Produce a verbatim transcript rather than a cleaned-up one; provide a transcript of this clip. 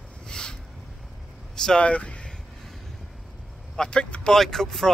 So I picked the bike up from